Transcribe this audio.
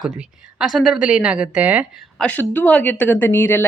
ಹಾಕಿದ್ವಿ. ಆ ಸಂದರ್ಭದಲ್ಲಿ ಏನಾಗುತ್ತೆ, ಆ ಶುದ್ಧವಾಗಿರ್ತಕ್ಕಂಥ ನೀರೆಲ್ಲ.